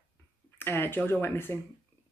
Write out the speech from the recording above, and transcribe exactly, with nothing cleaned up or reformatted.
Uh, Jojo went missing.